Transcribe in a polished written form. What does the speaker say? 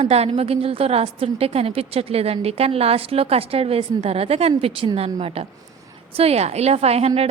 దానిమ్మ గింజలతో రాస్తుంటే కనిపించట్లేదండి, కానీ లాస్ట్లో కస్టర్డ్ వేసిన తర్వాత కనిపించింది అనమాట. సో యా, ఇలా 500.